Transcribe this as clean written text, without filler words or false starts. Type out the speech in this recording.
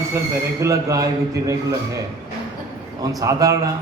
Himself a regular guy with irregular hair. ಒಂದು ಸಾಧಾರಣ.